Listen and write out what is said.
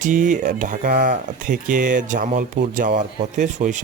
ঢাকা থেকে জামালপুর যাওয়ার পথে সরিষা।